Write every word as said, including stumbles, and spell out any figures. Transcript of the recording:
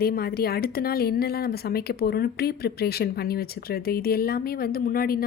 அதே மாதிரி அடுத்த நாள் என்னெல்லாம் நம்ம சமைக்க போகிறோம்னு ப்ரீ ப்ரிப்ரேஷன் பண்ணி வச்சுக்கிறது, இது எல்லாமே வந்து முன்னாடி.